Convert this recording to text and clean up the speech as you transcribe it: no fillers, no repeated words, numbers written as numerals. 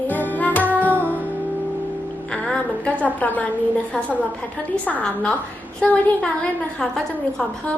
แล้วมันก็จะประมาณนี้นะคะสำหรับ pattern ที่ 3 เนาะซึ่งวิธีการเล่นนะคะก็จะมีความเพิ่ม